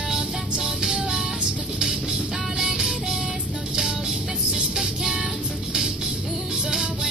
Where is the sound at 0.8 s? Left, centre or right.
Centre.